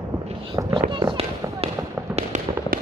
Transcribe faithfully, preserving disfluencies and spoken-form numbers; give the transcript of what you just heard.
Uite așa acolo.